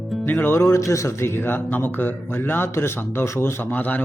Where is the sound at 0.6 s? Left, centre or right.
Left.